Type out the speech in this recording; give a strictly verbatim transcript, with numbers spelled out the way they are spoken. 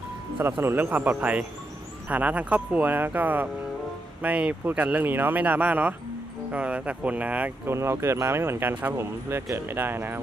สนับสนุนเรื่องความปลอดภัย ฐานะทางครอบครัวนะก็ ไม่พูดกันเรื่องนี้เนาะไม่ดราม่าเนาะ ก็แล้วแต่คนนะคนเราเกิดมาไม่เหมือนกันครับผมเลือกเกิดไม่ได้นะครับ